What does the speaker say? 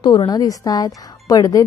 तोरणं दिसतायत, पडदे.